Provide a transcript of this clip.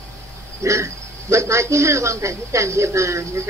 นะบทบาทที่ 5 วางแผนให้การพยาบาลนะคะ